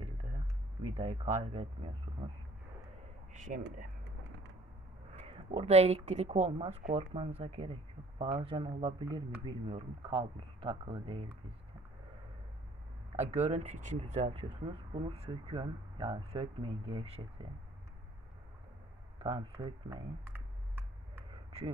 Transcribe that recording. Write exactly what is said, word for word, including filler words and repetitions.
Vidayı kaybetmiyorsunuz. Şimdi burada elektrik olmaz, korkmanıza gerek yok. Bazen olabilir mi bilmiyorum. Kablosu takılı değil bizde. Ha, görüntü için düzeltiyorsunuz. Bunu sökün. Yani sökmeyin, gevşetin. Tamam, sökmeyin. Çünkü